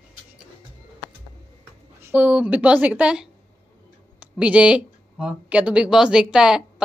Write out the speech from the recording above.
वो big boss देखता है विजय? हाँ। क्या तू बिग बॉस देखता है?